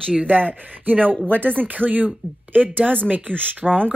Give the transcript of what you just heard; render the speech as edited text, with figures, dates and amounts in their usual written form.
You that, you know, what doesn't kill you, it does make you stronger.